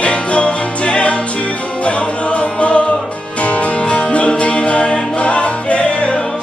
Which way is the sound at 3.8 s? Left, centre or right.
Left.